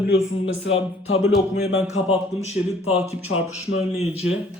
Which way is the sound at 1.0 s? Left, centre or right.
Left.